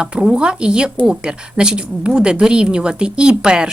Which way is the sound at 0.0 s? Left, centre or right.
Right.